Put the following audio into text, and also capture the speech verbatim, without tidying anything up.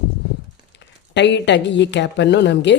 ಟೈಟಾಗಿ ಈ ಕ್ಯಾಪನ್ನು ನಮಗೆ.